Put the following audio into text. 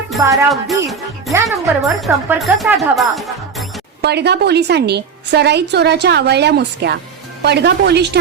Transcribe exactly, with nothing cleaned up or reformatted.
बारा वीस या नंबरवर संपर्क साधावा. पडघा पोलिसांनी सराईत चोराच्या आवळल्या मुसक्या. पडघा पोलीस.